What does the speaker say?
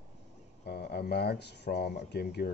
I'm Max from GameGear.